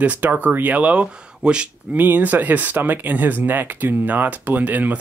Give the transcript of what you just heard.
This darker yellow, which means that his stomach and his neck do not blend in with